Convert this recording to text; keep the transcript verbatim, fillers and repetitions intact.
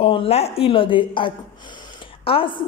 Online in-law dey ask.